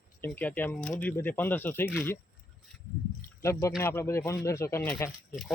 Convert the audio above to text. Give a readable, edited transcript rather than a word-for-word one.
કેમ કે અત્યારે મુદરી બધે 1500 થઈ ગઈ છે લગભગ ને, આપણે બધે 1500 કરી નાખ્યા.